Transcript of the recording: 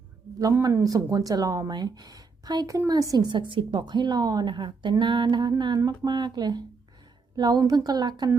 แล้วมันสมควรจะรอไหมไพ่ขึ้นมาสิ่งศักดิ์สิทธิ์บอกให้รอนะคะ แต่นานนะคะนานมากๆเลย เราเพื่อนก็รักกัน